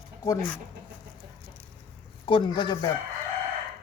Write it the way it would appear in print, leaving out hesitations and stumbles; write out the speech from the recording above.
ก้นก็จะแบบ